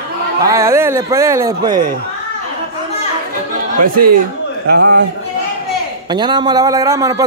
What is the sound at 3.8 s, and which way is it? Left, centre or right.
A man's voice, right.